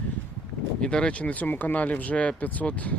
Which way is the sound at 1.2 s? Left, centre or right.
Left.